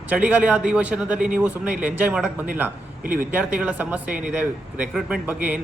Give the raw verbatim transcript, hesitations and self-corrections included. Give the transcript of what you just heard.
ಚಳಿಗಾಲ ಅಧಿವೇಶನದಲ್ಲಿ ನೀವು ಸುಮ್ಮನೆ ಇಲ್ಲಿ ಎಂಜಾಯ್ ಮಾಡಕ್ ಬಂದಿಲ್ಲ. ಇಲ್ಲಿ ವಿದ್ಯಾರ್ಥಿಗಳ ಸಮಸ್ಯೆ ಏನಿದೆ, ರೆಕ್ರೂಟ್ಮೆಂಟ್ ಬಗ್ಗೆ ಏನು.